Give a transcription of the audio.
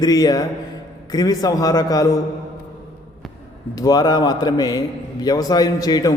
క్రిమి సంహారకాలు ద్వారా మాత్రమే వ్యవసాయం చేయటం.